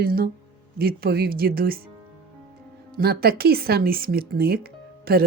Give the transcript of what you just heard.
Відповів дідусь. На такий самий смітник.